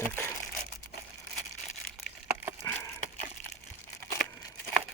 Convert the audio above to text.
Так.